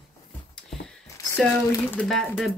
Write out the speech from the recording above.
So the